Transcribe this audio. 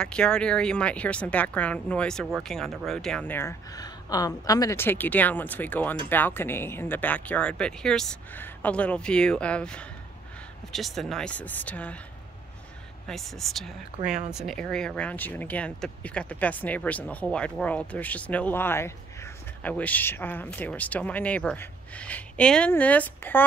Backyard area, you might hear some background noise. They're working on the road down there. I'm going to take you down once we go on the balcony in the backyard, but here's a little view of just the nicest grounds and area around you. And again, you've got the best neighbors in the whole wide world. There's just no lie. I wish they were still my neighbor. In this